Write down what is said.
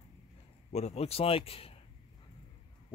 What it looks like.